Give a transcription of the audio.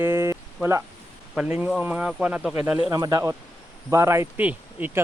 Wala palingo ang mga kuan nato kay dali ra madaot. Variety.